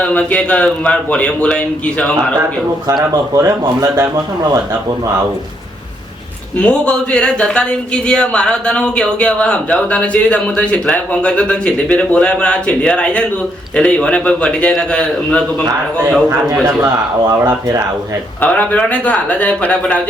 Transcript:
મને કે મારા ભોળિયા બોલાવીને કી છે, હવે મારે શું અત્યારે તો હું ખરા બપોરે મામલતદારમાં છે, હમણાં વધાપોરનો આવું. હું કહું છું એને જતા નહીં એમ કીધી, મારા તને હું કેવું કે હવે સમજાવું તને છે રીતે. હું તને છેલ્લા ફોન કર્યો તો તને છેલ્લી ફેરે બોલાય, પણ આ છેલ્લી વાર આવી જાય ને તું એટલે ઈવોને પછી પટી જાય ને કે હમણાં તો પણ મારે કોક નવું કરવું પડશે. હમણાં આવડા ફેરા આવું હેડ. હવે પેલો નહીં તો હાલ જ આવે, ફટાફટ આવજે.